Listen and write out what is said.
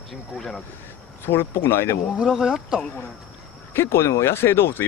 人工じゃなく。それっぽくない？でも。モグラがやったんこれ。結構でも野生動物。